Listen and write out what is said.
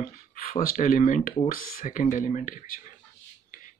First element और second element के बीच में।